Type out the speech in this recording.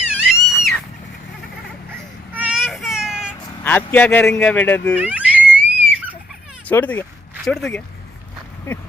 आप क्या करेंगे बेटा तू? छोड़ दो क्या, छोड़ दो क्या?